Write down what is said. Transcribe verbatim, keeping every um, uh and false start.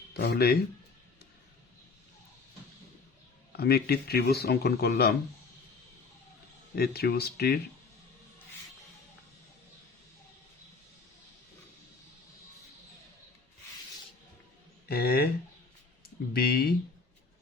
তাহলে আমি একটি ত্রিভুজ অঙ্কন করলাম। এই ত্রিভুজটির এ বি।